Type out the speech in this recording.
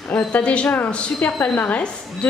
Tu as déjà un super palmarès,